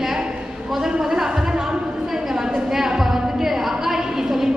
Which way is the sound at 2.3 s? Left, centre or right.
Centre.